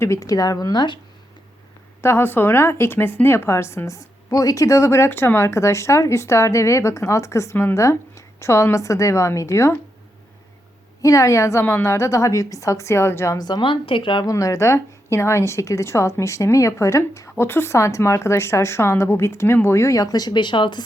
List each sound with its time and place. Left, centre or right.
0.0 s speech: left
2.0 s speech: left
11.0 s speech: left
13.4 s a woman's voice: left
14.3 s speech: left